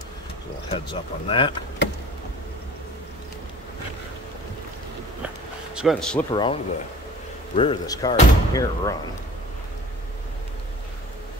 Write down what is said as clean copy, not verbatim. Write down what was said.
A little heads up on that. Let's go ahead and slip around to the rear of this car. You can hear it run.